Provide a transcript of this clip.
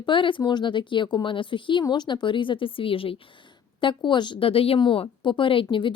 Перець можна такий, як у мене сухий, можна порізати свіжий. Також додаємо попередньо.